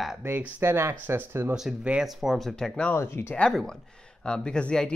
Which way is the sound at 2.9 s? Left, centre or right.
Left.